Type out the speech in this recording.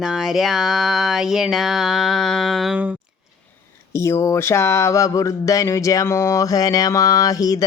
Narayana. യോഷാവബുർധനുജമോഹനമാഹിത.